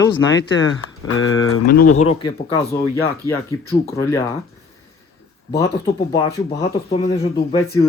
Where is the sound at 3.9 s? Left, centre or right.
Centre.